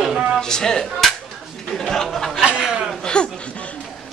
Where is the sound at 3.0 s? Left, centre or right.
Left.